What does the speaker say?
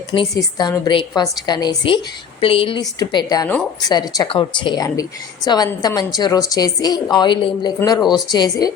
చట్నీస్ ఇస్తాను బ్రేక్ఫాస్ట్కి అనేసి ప్లేలిస్ట్ పెట్టాను, ఒకసారి చెక్అవుట్ చేయండి. సో అవంతా మంచిగా రోస్ట్ చేసి, ఆయిల్ ఏం లేకుండా రోస్ట్ చేసి.